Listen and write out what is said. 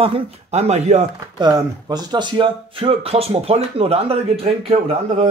Machen. Einmal hier, was ist das hier? Für Cosmopolitan oder andere Getränke oder andere.